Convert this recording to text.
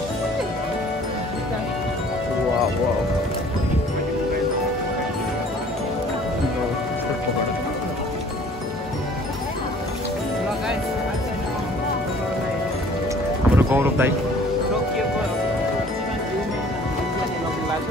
हाम्रो गौरव दाई।